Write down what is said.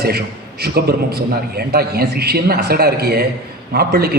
விசேஷம். சுகபிரம்மம் சொன்னார், ஏண்டா என் சிஷ்யன்னு அசடா இருக்கியே, மாப்பிள்ளைக்கு